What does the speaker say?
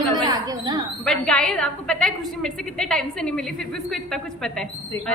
आगे हो ना। बट गाइस आपको पता है खुशी मेरे से कितने टाइम से नहीं मिली, फिर भी उसको इतना कुछ पता है।